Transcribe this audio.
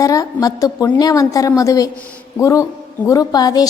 ಮತ್ತು ಪುಣ್ಯವಂತರ ಮದುವೆ. ಗುರುಪಾದೇಶ.